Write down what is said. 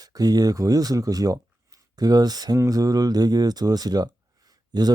그에게 보였을 것이요. 그가 생수를 내게 주었으리라. 여자.